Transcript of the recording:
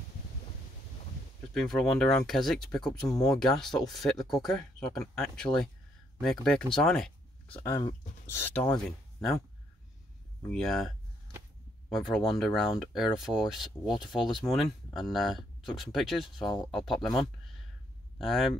Just been for a wander around Keswick to pick up some more gas that'll fit the cooker so I can actually make a bacon sarnie, because I'm starving now. We went for a wander around Aira Force waterfall this morning and took some pictures, so I'll pop them on.